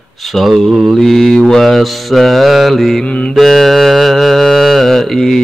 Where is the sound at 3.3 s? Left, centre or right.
Centre.